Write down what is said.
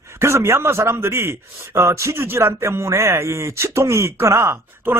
그래서 미얀마 사람들이 치주질환 때문에 이 치통이 있거나 또는